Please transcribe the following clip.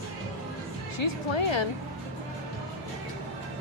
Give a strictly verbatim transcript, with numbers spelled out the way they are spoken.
She's playing.